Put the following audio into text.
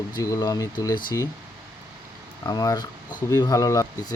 সবজিগুলো আমি তুলেছি, আমার খুবই ভালো লাগতেছে।